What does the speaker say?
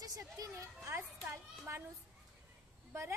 शक्तीने आजकाल माणूस बऱ्याच.